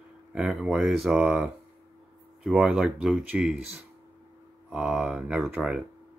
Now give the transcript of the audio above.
Anyways, do I like blue cheese? Never tried it.